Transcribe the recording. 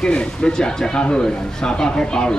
紧来，欲食食较好的来，300块鲍鱼。